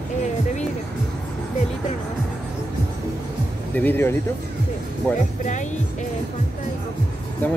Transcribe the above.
De vidrio. De litro no. ¿De vidrio de litro? Sí. Bueno. Spray, Fanta y Coca. Dame.